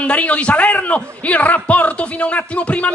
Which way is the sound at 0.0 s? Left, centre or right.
Left.